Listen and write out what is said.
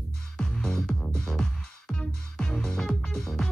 (no speech)